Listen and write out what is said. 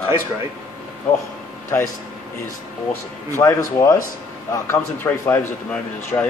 Tastes great. Oh, taste is awesome. Flavors wise, comes in 3 flavors at the moment in Australia.